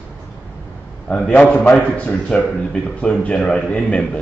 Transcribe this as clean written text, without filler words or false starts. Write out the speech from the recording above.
And the ultramafics are interpreted to be the plume generated end members.